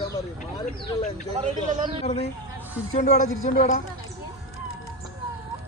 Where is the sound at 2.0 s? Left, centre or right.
Centre.